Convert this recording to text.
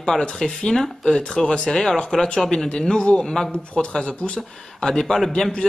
Pales très fines, très resserrées, alors que la turbine des nouveaux MacBook Pro 13 pouces a des pales bien plus